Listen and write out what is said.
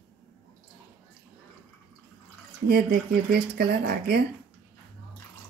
ये देखिए best colour आ गया।